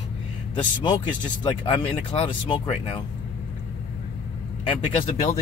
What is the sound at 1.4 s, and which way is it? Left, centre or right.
Speech, left.